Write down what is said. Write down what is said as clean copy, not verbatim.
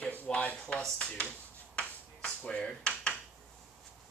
Get y plus 2 squared.